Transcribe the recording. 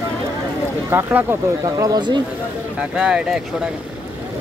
কাঁকড়া কত? কাঁকড়া বাজি? কাঁকড়া এটা 100 টাকা।